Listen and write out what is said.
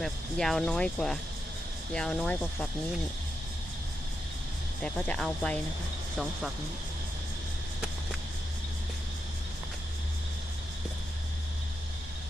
แบบยาวน้อยกว่า ยาวน้อยกว่าฝักนี้นี่ แต่ก็จะเอาไปนะคะสองฝักนี้